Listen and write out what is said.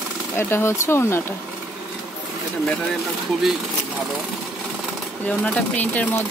এটা হচ্ছে ওড়নাটা। এটা ম্যাটেরিয়ালটা খুবই ভালো। এই ওড়নাটা প্রিন্টের মধ্যে।